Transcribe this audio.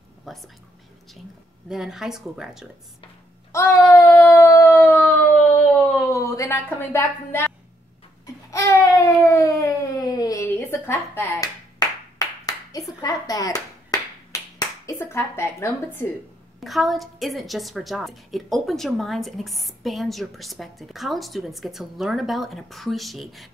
Less micromanaging than high school graduates. Oh, they're not coming back from that. Hey, it's a clapback. It's a clapback. It's a clapback number 2. College isn't just for jobs. It opens your minds and expands your perspective. College students get to learn about and appreciate